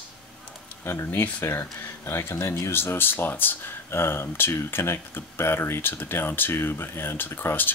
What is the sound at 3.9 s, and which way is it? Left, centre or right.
Speech, left.